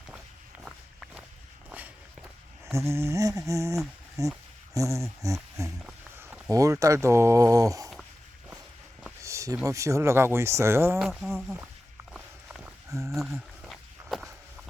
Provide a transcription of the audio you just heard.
5월달도 쉼없이 흘러가고 있어요.